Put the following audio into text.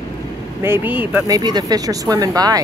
Maybe, but maybe the fish are swimming by.